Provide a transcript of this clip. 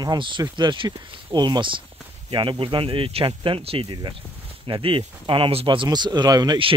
Hamısı sökdülər ki, olmaz. Yəni buradan kənddən şey deyirlər. Nə deyir? Anamız, bacımız rayona işə.